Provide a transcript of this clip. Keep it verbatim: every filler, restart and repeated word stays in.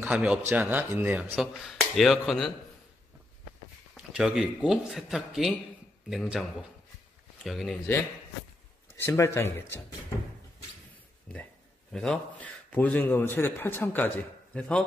감이 없지 않아 있네요. 그래서 에어컨은 저기 있고 세탁기, 냉장고, 여기는 이제 신발장이겠죠. 네. 그래서 보증금은 최대 팔천까지 해서.